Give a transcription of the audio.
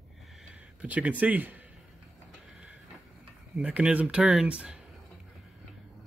But you can see the mechanism turns.